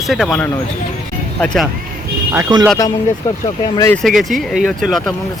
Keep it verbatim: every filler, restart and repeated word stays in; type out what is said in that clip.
সেটা বানানো হয়েছে। আচ্ছা, এখন লতা মঙ্গেশকর চকে আমরা এসে গেছি। এই হচ্ছে লতা মঙ্গেশকর।